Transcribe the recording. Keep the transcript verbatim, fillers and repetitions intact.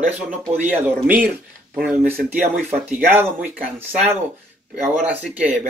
Eso no podía dormir, porque me sentía muy fatigado, muy cansado. Ahora sí que.